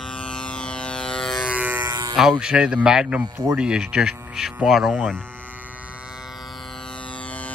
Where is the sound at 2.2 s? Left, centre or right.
Centre.